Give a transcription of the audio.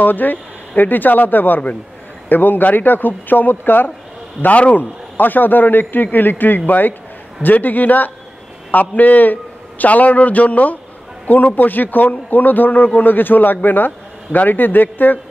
সহজেই এটি চালাতে পারবেন। এবং গাড়িটা খুব চমৎকার, দারুণ, অসাধারণ একটি ইলেকট্রিক বাইক, যেটি কিনা আপনি চালানোর জন্য কোনো প্রশিক্ষণ, কোনো ধরনের কোনো কিছু লাগবে না। গাড়িটি দেখতে